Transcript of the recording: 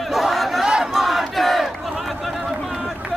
লোহাগড়ার মাঠে।